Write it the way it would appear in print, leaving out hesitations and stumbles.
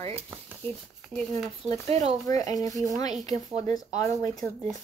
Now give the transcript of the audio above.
You're gonna flip it over, and if you want, you can fold this all the way to this.